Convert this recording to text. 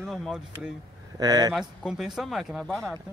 Normal de freio. É. É mais, compensa mais, que é mais barato, né?